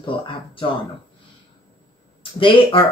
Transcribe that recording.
Have done. They are.